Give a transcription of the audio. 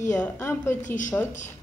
Un petit choc.